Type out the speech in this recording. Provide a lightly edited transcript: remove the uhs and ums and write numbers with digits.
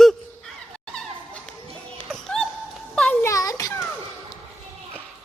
Hoppala.